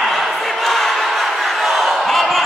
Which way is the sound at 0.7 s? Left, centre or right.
Centre.